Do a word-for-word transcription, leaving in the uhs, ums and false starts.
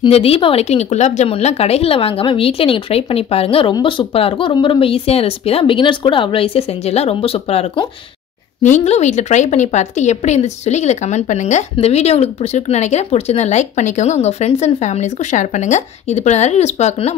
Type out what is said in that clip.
இந்த தீபாவளிக்கு நீங்கள் குலாப் ஜாமுன்லாம் கடைகளில் வாங்காமல் வீட்டில் நீங்கள் ட்ரை பண்ணி பாருங்கள். ரொம்ப சூப்பராக இருக்கும். ரொம்ப ரொம்ப ஈஸியான ரெசிபி தான். பிகினர்ஸ் கூட அவ்வளோ ஈஸியாக செஞ்சிடலாம். ரொம்ப சூப்பராக இருக்கும். நீங்களும் வீட்டில் ட்ரை பண்ணி பார்த்துட்டு எப்படி இருந்துச்சு சொல்லி இதில் கமெண்ட் பண்ணுங்கள். இந்த வீடியோ உங்களுக்கு பிடிச்சிருக்குன்னு நினைக்கிறேன். பிடிச்சிருந்தா லைக் பண்ணிக்கோங்க. உங்கள் ஃப்ரெண்ட்ஸ் அண்ட் ஃபேமிலிஸ்க்கும் ஷேர் பண்ணுங்கள். இது போல் நிறைய நியூஸ் பார்க்கணுன்னா.